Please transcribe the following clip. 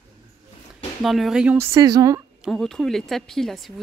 Dans le rayon saison, on retrouve les tapis là, si vous